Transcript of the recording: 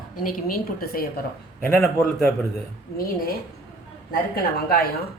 இன்றைக்கி மீன் புட்டு செய்ய போகிறோம். என்னென்ன பொருள் தேவைப்படுது? மீன், நறுக்கின வெங்காயம்.